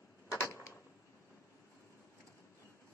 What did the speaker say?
(no speech)